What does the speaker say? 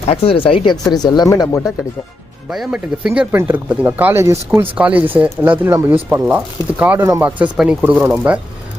Accessories, ID accessories எல்லாமே நம்மகிட்ட கிடைக்கும். Biometric finger print இருக்குது பார்த்தீங்கன்னா, colleges, schools, colleges எல்லாத்துலேயும் நம்ம யூஸ் பண்ணலாம். இது கார்டும் நம்ம அக்சஸ் பண்ணி கொடுக்குறோம் நம்ம.